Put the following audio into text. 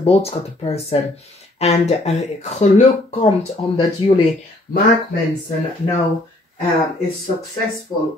Boogschutter person. En geluk komt omdat jullie maagdmensen nou is succesvol.